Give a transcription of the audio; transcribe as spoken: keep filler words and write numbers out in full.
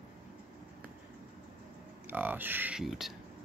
Oh, shoot.